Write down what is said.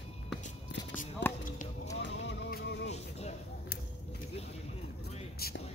No.